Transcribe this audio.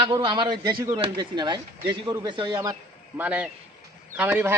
গরু আমার ওই দেশি গরু আমি বেশি না ভাই, দেশি গরু বেশি ওই আমার মানে খামারি ভাই।